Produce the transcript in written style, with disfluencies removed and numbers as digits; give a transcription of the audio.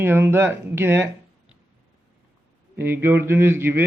Yanında yine gördüğünüz gibi.